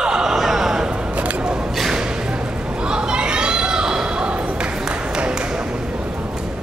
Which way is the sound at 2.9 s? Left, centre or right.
Right.